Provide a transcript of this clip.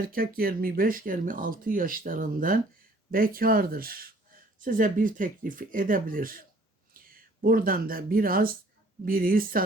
Erkek 25-26 yaşlarından bekardır. Size bir teklif edebilir. Buradan da biraz biri.